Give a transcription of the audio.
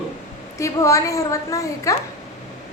ती भवानी हरवत नाही का?